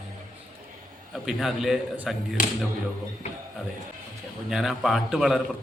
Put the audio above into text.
പിന്നെ അതിലെ സംഗീതത്തിന്റെ ഉപയോഗം, അതെ, ഓക്കെ. അപ്പോൾ ഞാൻ ആ പാട്ട് വളരെ.